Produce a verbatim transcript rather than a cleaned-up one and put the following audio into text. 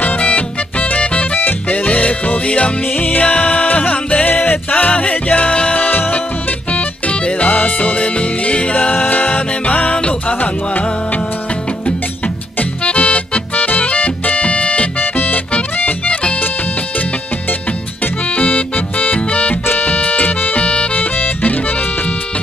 Te dejo vida mía, ndéve taheja, pedazo de mi vida nemandu'a hag̃ua.